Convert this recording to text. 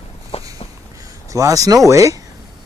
It's a lot of snow, eh?